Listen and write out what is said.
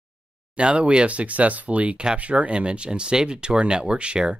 Now that we have successfully captured our image and saved it to our network share,